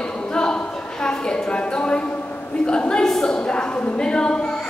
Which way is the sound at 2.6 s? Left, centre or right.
Centre.